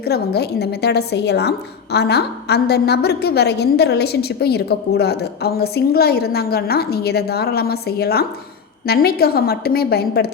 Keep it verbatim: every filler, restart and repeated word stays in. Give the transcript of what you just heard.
இருக்கிறவங்க இந்த மெத்தடை செய்யலாம். ஆனால் அந்த நபருக்கு வேறு எந்த ரிலேஷன்ஷிப்பும் இருக்கக்கூடாது. அவங்க சிங்கிளாக இருந்தாங்கன்னா நீங்கள் இதை தாராளமாக செய்யலாம். நன்மைக்காக மட்டுமே பயன்படுத்த.